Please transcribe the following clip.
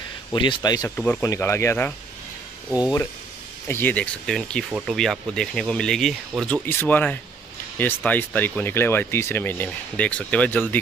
और ये 27 अक्टूबर को निकाला गया था। और ये देख सकते हो इनकी फ़ोटो भी आपको देखने को मिलेगी। और जो इस बार है ये 27 तारीख को निकले भाई, तीसरे महीने में। देख सकते हो भाई जल्दी।